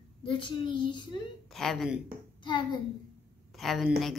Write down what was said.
49. 50. 50. 51.